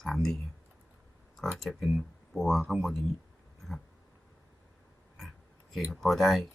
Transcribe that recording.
3D ก็จะเป็นบัวข้างบนอย่างนี้นะครับ โอเคครับพอได้